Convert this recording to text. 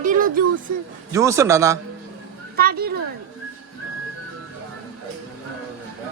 Juice. Juice ഉണ്ടോ എന്നാ? തടിയുള്ള മതി.